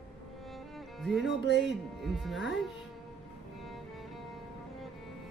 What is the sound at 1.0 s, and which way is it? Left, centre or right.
Speech, centre.